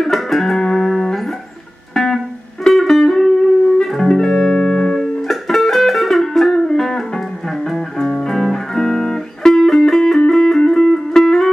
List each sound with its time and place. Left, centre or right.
0.0 s music: centre
8.0 s music: centre